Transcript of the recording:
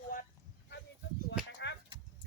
ถ้ามีชุดตรวจนะครับ